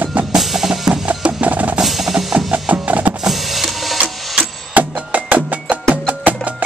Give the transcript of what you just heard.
(no speech)